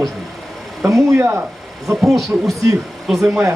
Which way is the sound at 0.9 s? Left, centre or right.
Right.